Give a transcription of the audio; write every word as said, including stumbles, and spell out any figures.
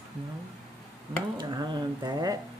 No. Mm, uh, that.